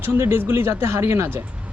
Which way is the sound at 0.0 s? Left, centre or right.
Right.